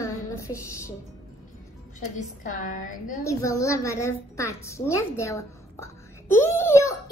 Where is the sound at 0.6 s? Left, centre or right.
Centre.